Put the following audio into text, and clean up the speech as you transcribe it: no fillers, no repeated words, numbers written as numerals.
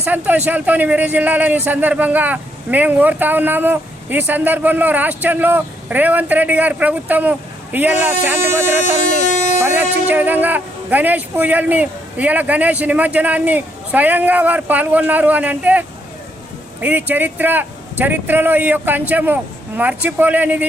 సంతోషాలతో విరజిల్లాలని సందర్భంగా మేము కోరుతా ఉన్నాము. ఈ సందర్భంలో రాష్ట్రంలో రేవంత్ రెడ్డి గారి ప్రభుత్వము ఇవాళ శాంతి భద్రతల్ని పరిరక్షించే విధంగా గణేష్ పూజల్ని, ఇవాళ గణేష్ నిమజ్జనాన్ని స్వయంగా వారు పాల్గొన్నారు అని అంటే ఇది చరిత్రలో ఈ యొక్క అంశము మర్చిపోలేనిది.